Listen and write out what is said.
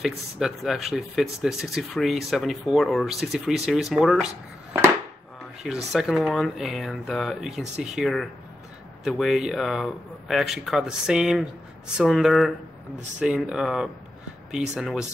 That actually fits the 6374 or 63 series motors. Here's the second one, and you can see here the way I actually cut the same cylinder, the same piece, and it was